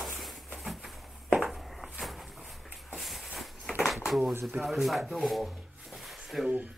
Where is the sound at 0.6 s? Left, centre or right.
Centre.